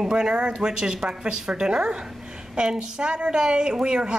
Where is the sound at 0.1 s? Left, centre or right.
Right.